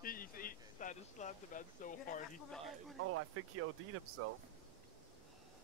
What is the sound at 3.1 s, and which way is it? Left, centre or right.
Speech, right.